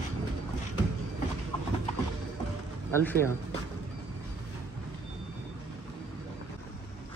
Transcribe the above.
Alfiya.